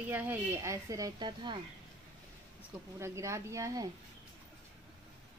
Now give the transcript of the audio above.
दिया है, ये ऐसे रहता था, इसको पूरा गिरा दिया है।